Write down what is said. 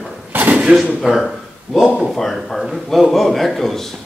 Just with our local fire department, let alone that goes.